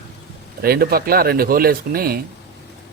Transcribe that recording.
రెండు పక్కల రెండు హోల్ వేసుకుని.